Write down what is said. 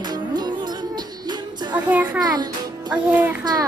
โอเคค่ะ โอเคค่ะ